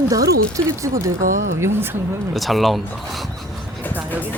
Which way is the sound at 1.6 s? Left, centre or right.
Right.